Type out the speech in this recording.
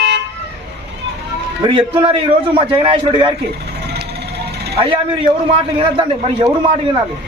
మీరు చెప్తున్నారు ఈరోజు మా జయనాగేశ్వరుడు గారికి, అయ్యా మీరు ఎవరు మాట వినొద్దండి. మరి ఎవరు మాట వినాలి?